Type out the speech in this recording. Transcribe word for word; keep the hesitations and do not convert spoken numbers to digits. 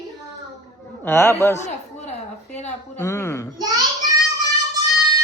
હા, બસ. પૂરા પૂરા ફેરા પૂરા. હમ.